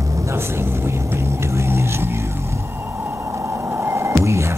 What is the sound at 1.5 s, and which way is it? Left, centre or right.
Vehicle, right.